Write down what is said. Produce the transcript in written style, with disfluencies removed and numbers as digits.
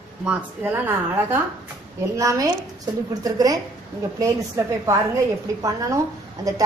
Marks. இதெல்லாம் நான் அழகாக எல்லாமே சொல்லி கொடுத்துருக்குறேன். நீங்கள் பிளேலிஸ்ட்டில் போய் பாருங்கள் எப்படி பண்ணணும். அந்த.